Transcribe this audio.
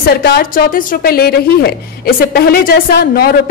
सरकार 34 रुपए ले रही है। इसे पहले जैसा 9 रुपए।